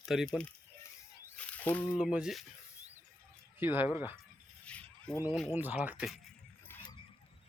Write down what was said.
तरी पण फुल म्हणजे हीच आहे बरं का. ऊन ऊन ऊन झळकते.